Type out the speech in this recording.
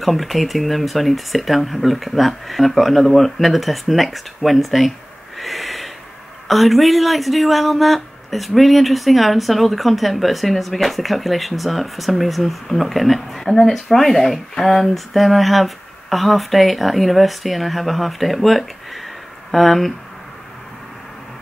Complicating them, so I need to sit down and have a look at that. And I've got another test next Wednesday. I'd really like to do well on that. It's really interesting. I understand all the content, but as soon as we get to the calculations, for some reason I'm not getting it. And then it's Friday, and then I have a half day at university and I have a half day at work.